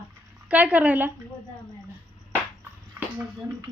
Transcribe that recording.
काय करायला?